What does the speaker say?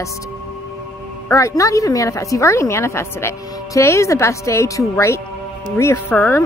Or not even manifest, you've already manifested it. Today is the best day to write, reaffirm